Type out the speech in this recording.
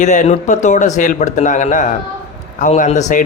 இதை நுட்பத்தோடு செயல்படுத்தினாங்கன்னா அவங்க அந்த சைடு.